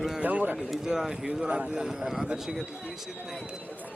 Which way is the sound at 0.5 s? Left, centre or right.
Centre.